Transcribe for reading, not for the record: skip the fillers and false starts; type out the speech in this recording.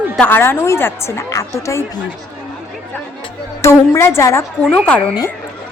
দাঁড়ানোই যাচ্ছে না, এতটাই ভিড়। তোমরা যারা কোনো কারণে